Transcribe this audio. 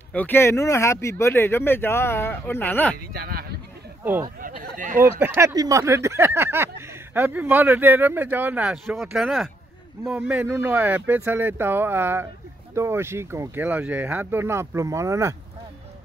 Ok, hnub no happy birthday rau mej cov ua nam na. Happy Mother's Day, Happy Mother's Day rau mej cov ua nam suav dlawg na. Muaj mej hnub no peb txhaj le tau tuaj ua si koom kev lom zem hab tuaj noj pluag mov no na.